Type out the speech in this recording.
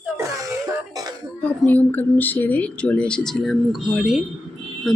সব নিয়মকানুন সেরে চলে এসেছিলাম ঘরে।